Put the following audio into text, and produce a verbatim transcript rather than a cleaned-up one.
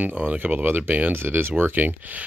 On a couple of other bands, it is working.